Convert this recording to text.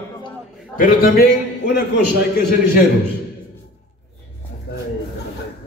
Pero también una cosa hay que ser sinceros.